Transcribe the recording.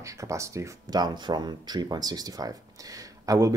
Capacity down from 3.65. I will be